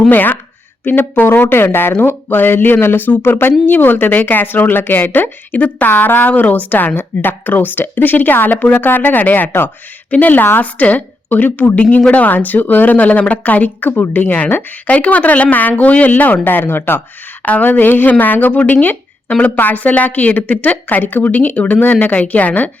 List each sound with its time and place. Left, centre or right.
0.1 s speech: left
1.9 s speech: left
21.3 s speech: left